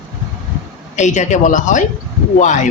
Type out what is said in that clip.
এইটাকে বলা হয় ওয়াই।